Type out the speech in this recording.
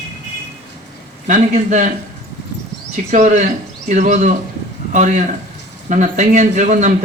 ನನಗಿಂತ ಚಿಕ್ಕವರು ಇರ್ಬೋದು, ಅವರಿಗೆ ನನ್ನ ತಂಗಿ ಅಂತ ತಿಳ್ಕೊಂಡು ನಮ್ಮ.